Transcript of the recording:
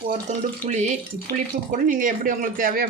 ஒரு துண்டு புளி. புளிப்பு கூட நீங்கள் எப்படி உங்களுக்கு தேவையோ.